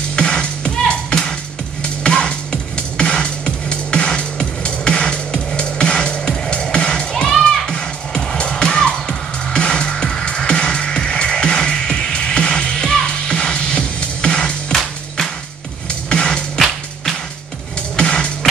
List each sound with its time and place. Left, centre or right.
0.1 s music: left
7.3 s music: centre
8.4 s music: left
10.2 s music: left
16.1 s music: left
17.9 s music: left